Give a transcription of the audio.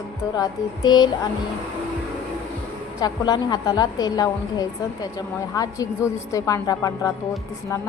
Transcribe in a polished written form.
तर आधी तेल आणि चाकूला आणि हाताला तेल लावून घ्यायचं, त्याच्यामुळे हा चीक जो दिसतोय पांढरा पांढरा तो दिसणार.